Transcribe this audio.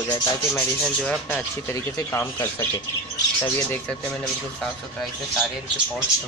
जाए, ताकि मेडिसिन जो है अपना अच्छी तरीके से काम कर सके। तब ये देख सकते हैं मैंने बिल्कुल साफ़ सुथराई से सारे इनके पॉट्स।